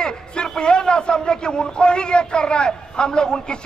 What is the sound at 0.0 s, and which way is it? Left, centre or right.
A man's voice, left.